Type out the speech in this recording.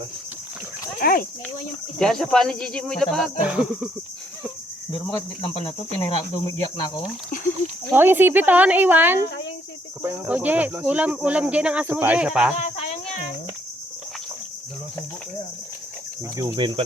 Ay! Naiwan yung Diyan sa paa ni Gigi mo ilapag. Biro mo kahit lampal na to, pinahirap dumigyak na ako. Oh, yung sipit oh, naiwan. Oh, Je, ulam, ulam, Je, ng aso mo, Je. Isa pa. Sayang yan. Medyo pa.